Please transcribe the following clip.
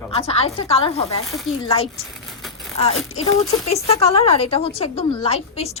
আচ্ছা, আরেকটা কালার হবে, একটা কি লাইট, এটা হচ্ছে পেস্তা কালার আর এটা হচ্ছে একদম লাইট পেস্ট।